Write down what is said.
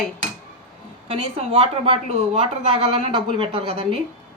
కనీసం water bottle water తాగాలన్నా డబ్బులు పెట్టాలి కదండి.